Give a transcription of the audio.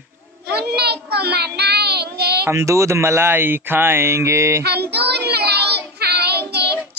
मुन्ने को मनाएंगे। हम दूध मलाई खाएंगे। हम दूध मलाई खाएंगे।